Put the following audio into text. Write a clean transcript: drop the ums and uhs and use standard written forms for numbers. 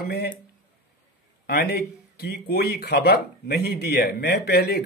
में आने की कोई खबर नहीं दी है। मैं पहले।